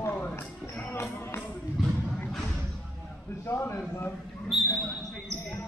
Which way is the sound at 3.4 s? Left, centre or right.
Left.